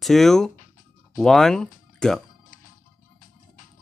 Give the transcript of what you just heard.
2, 1, go.